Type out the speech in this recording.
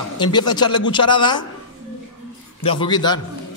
Empieza a echarle cucharada de azuquitar.